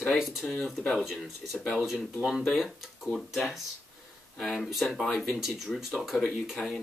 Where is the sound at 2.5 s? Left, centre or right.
Centre.